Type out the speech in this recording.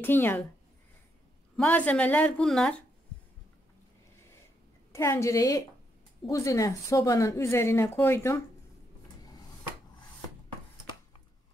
Zeytinyağı. Malzemeler bunlar. Tencereyi kuzine sobanın üzerine koydum.